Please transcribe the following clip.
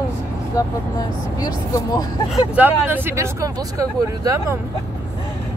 Западно-Сибирскому. Западно-Сибирскому плоскогорью, да, мам?